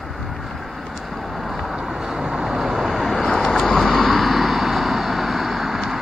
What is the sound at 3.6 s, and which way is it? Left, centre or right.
Vehicle, centre.